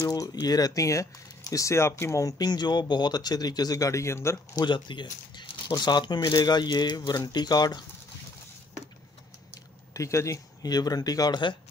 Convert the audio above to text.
जो ये रहती हैं, इससे आपकी माउंटिंग जो बहुत अच्छे तरीके से गाड़ी के अंदर हो जाती है। और साथ में मिलेगा ये वारंटी कार्ड, ठीक है जी, ये वारंटी कार्ड है।